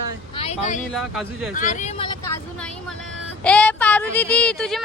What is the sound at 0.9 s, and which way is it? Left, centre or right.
Speech, centre.